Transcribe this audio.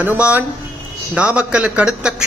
ஹனுமான் நாமக்கலுக்கு அடுத்த.